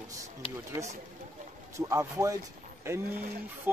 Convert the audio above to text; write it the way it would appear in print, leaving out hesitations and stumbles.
In your dressing to avoid any form.